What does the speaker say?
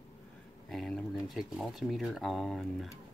And then we're going to take the multimeter on.